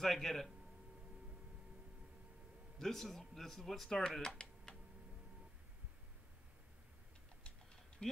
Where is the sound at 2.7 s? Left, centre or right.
Centre.